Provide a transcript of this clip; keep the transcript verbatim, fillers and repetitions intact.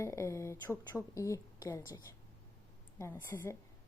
E, çok çok iyi gelecek. Yani sizi.